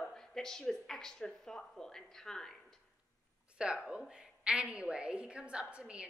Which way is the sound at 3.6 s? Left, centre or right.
Centre.